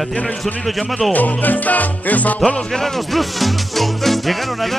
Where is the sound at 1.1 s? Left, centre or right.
Left.